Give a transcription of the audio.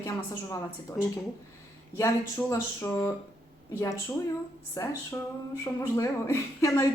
Я масажувала ці точки. Я відчула, що я чую все, що можливо. Я навіть